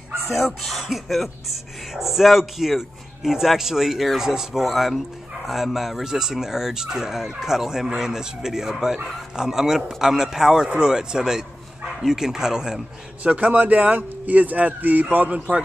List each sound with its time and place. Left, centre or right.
0.3 s a man's voice: centre
13.2 s speech: right